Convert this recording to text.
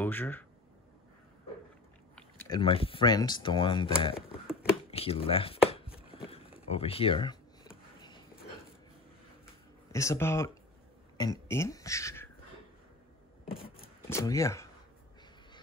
Closure. And my friend's, the one that he left over here, is about an inch. So yeah.